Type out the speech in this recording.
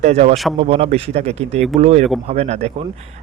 যাওয়ার সম্ভাবনা বেশি থাকে, কিন্তু এগুলো এরকম হবে না। দেখুন।